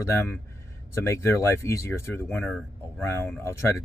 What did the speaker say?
them to make their life easier through the winter around. I'll try to